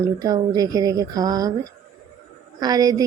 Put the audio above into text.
আলুটাও রেখে রেখে খাওয়া হবে। আর এদিকে।